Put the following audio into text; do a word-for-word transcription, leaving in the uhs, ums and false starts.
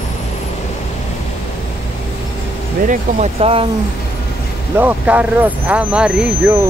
Miren cómo están los carros amarillos.